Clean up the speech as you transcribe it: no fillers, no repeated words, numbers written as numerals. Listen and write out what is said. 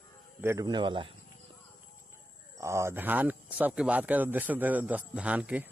Bed डूबने वाला है। और धान सब की बात करें तो देख सकते हैं धान की।